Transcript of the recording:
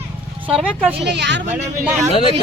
Survey ಕಳ್ಸಿ.